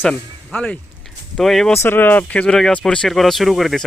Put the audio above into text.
ভালোই। তো এবছর খেজুরের গাছ পরিষ্কার করা শুরু করে দিয়েছেন।